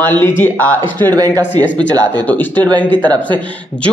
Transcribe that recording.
मान लीजिए आप स्टेट बैंक का सीएसपी चलाते हो तो स्टेट बैंक की तरफ से जो